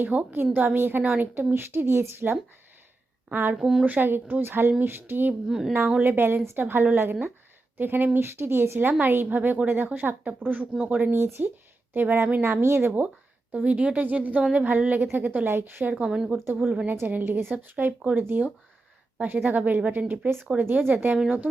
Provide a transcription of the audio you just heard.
হোক, কিন্তু আমি এখানে অনেকটা মিষ্টি দিয়েছিলাম। আর কুমড়ো শাক একটু ঝাল মিষ্টি না হলে ব্যালেন্সটা ভালো লাগে না, তো এখানে মিষ্টি দিয়েছিলাম। আর এইভাবে করে দেখো শাকটা পুরো শুকনো করে নিয়েছি। তো এবার আমি নামিয়ে দেবো। তো ভিডিওটা যদি তোমাদের ভালো লেগে থাকে তো like, share, comment করতে ভুলবে না। চ্যানেলটিকে সাবস্ক্রাইব করে দিও, পাশে থাকা বেল বাটনটি প্রেস করে দিও, যাতে আমি নতুন।